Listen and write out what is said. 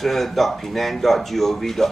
Penang.gov.